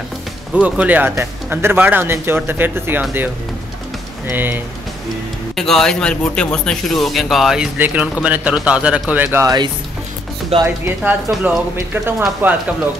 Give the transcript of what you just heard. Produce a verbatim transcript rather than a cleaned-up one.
बूहा खुले आता है, अंदर ਵੜ ਆਉਂਦੇ ਚੋਰ, तो फिर तुम आते हो। गाइस, हमारे बूटे मुसना शुरू हो गए गाइस, लेकिन उनको मैंने तरोताज़ा रखा हुआ है guys. So guys, ये था आज का व्लॉग। उम्मीद करता हूँ आपको आज का व्लॉग।